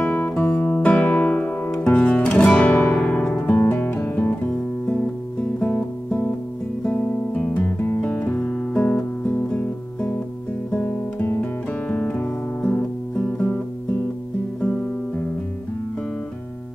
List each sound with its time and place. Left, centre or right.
0.0 s music: left
10.7 s guitar: centre
11.9 s music: centre
14.6 s music: centre